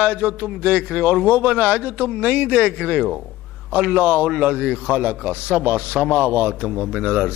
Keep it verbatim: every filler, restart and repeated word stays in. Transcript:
जो तुम देख रहे हो और वो बनाया जो तुम नहीं देख रहे हो। अल्लाह खलका सबा समावात व मिनल।